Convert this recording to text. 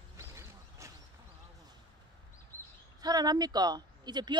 살아납니까? 이제 비.